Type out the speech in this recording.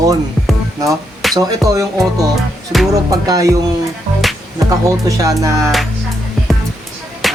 On, no? So ito yung auto, siguro pagka yung naka-auto siya na.